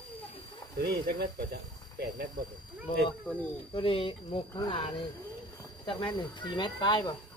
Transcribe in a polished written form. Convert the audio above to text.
ຕົວນີ້ຈັກແມັດກໍຈະ 8 ແມັດບໍ່? ບໍ່ ຕົວນີ້ໝົກຂ້າງໜ້ານີ້ຈັກແມັດນີ້ 4 ແມັດປາຍບໍ່?